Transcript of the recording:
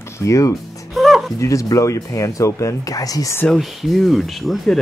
Cute. Did you just blow your pants open? Guys, he's so huge. Look at